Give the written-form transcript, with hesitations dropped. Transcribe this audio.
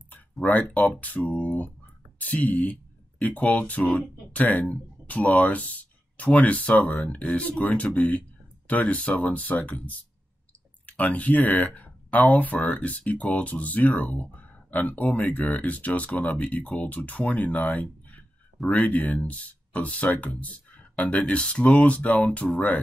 right up to t equal to 10 plus 27 is going to be 37 seconds. And here, alpha is equal to 0 and omega is just going to be equal to 29 radians per second. And then it slows down to rest.